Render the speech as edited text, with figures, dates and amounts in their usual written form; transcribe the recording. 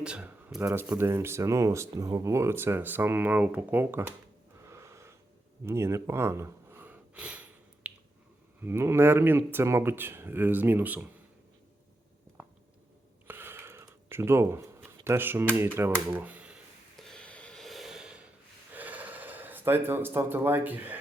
Зараз подивимося. Ну, це сама упаковка. Ні, непогано. Ну, не Армін, це, мабуть, з мінусом. Чудово. Те, що мені і треба було. Ставте лайки.